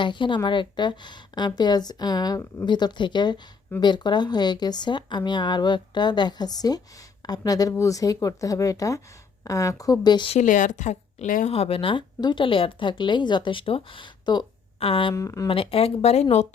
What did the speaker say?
দেখেন আমার একটা পেঁয়াজ ভিতর থেকে বের করা হয়ে গেছে। আমি আরও একটা দেখাচ্ছি, আপনাদের বুঝেই করতে হবে এটা। খুব বেশি লেয়ার থাকলে হবে না, দুইটা লেয়ার থাকলেই যথেষ্ট। তো মানে একবারে নতুন।